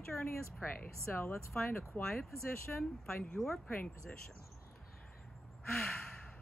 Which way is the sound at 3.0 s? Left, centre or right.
Centre.